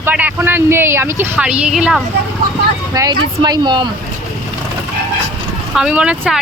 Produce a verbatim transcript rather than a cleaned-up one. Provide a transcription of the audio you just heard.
But এখন আর নেই। আমি কি হারিয়ে গেলাম? Where is my mom? আমি মনে হচ্ছে।